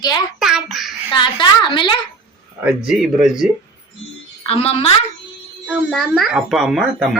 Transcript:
ತಾತ, ಆಮೇಲೆ? ಅಜ್ಜಿ, ಇಬ್ರು ಅಜ್ಜಿ. ಅಮ್ಮಮ್ಮ. ಅಮ್ಮಮ್ಮ. ಅಪ್ಪ, ಅಮ್ಮ, ತಮ್ಮ.